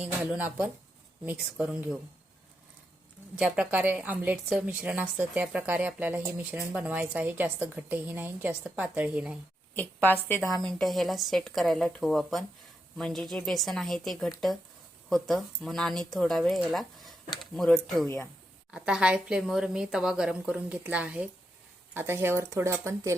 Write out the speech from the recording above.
घालून आपण मिक्स करून घेऊ. ज्या प्रकारे आमलेटचं मिश्रण असतं त्या प्रकारे आपल्याला हे मिश्रण बनवायचं आहे. जास्त घट्टही नाही, जास्त पातळही नाही. एक 5 ते 10 मिनटं ह्याला सेट करायला ठेवू आपण, म्हणजे जे बेसन आहे ते घट्ट होतं म्हणून. आणि थोडा वेळ याला मुरत ठेवूया. आता हाय फ्लेमवर मी तवा गरम करून घेतला आहे. आता ह्यावर थोडं आपण तेल.